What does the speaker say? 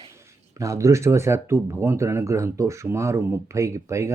నా అదృష్టవశాత్తు భగవంతుని అనుగ్రహంతో సుమారు 30కి పైగా.